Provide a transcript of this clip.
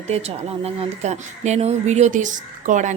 అయితే చాలా అందంగా ఉంది. నేను వీడియో తీసుకోవడానికి.